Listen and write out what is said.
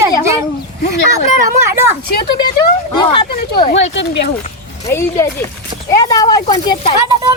આપણે રમો હેડો. છે તો બેજો, દેખાતું નહીં ચોય. હું એકમ બેહું. એ બેજે. એ દાવા કોણ તે તાર.